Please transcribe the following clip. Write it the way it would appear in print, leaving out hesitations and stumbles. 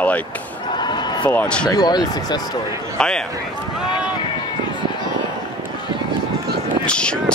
Like, full on strength. You are the success story. I am. Shoot.